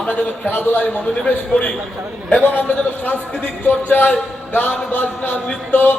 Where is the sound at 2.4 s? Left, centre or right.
Left.